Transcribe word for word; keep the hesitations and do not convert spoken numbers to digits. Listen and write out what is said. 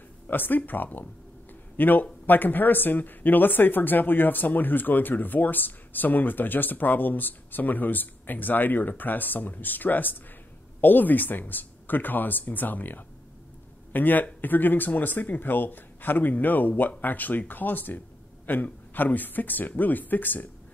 A sleep problem. You know, by comparison, you know, let's say, for example, you have someone who's going through divorce, someone with digestive problems, someone who's anxiety or depressed, someone who's stressed. All of these things could cause insomnia. And yet, if you're giving someone a sleeping pill, how do we know what actually caused it? And how do we fix it, really fix it?